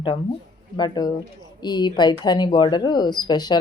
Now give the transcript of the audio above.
ఉంటాము. బట్ ఈ Paithani border special.